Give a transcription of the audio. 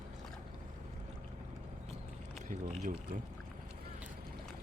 비가 언제 올까?